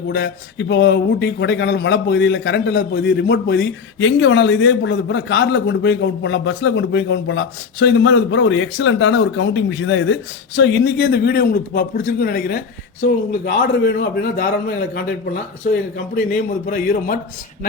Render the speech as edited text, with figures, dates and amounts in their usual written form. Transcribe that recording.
கூட இப்போ ஊட்டி, கொடைக்கானல் மலைப்பகுதி, இல்லை கரண்ட் இல்லாத பகுதி, ரிமோட் பகுதி, எங்கே வேணாலும் இதே போல் வந்து பூரா காரில் கொண்டு போய் கவுண்ட் பண்ணலாம், பஸ்ஸில் கொண்டு போய் கவுண்ட் பண்ணலாம். ஸோ இந்த மாதிரி வந்து பூரா ஒரு எக்ஸலண்ட்டான ஒரு கவுண்டிங் மிஷின் தான் இது. ஸோ இன்றைக்கே இந்த வீடியோ உங்களுக்கு பிடிச்சிருக்குன்னு நினைக்கிறேன். ஸோ உங்களுக்கு ஆர்டர் வேணும் அப்படின்னா தாராளமாக எங்களை கான்டாக்ட் பண்ணலாம். ஸோ எங்கள் கம்பெனி நேம் வந்து பூரா ஈரோமார்ட்.